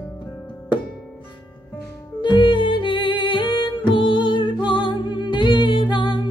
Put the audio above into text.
Nu är nu en morgon, nu.